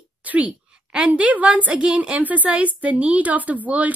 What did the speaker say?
3. And they once again emphasized the need of the world.